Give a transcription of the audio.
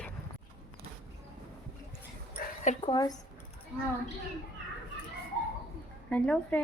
સરખો. Hello friend.